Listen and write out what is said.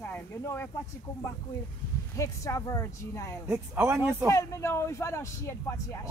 Time. You know where Patchy come back with extra virgin oil. I want you so. Tell me now if I don't shade Patchy.